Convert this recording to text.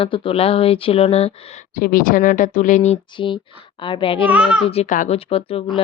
তো তোলা হয়েছিল না, সে বিছানাটা তুলে নিচ্ছি। আর ব্যাগের মধ্যে যে কাগজপত্রগুলো।